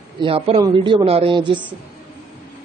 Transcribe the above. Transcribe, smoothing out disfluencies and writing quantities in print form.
यहाँ पर हम वीडियो बना रहे हैं जिस।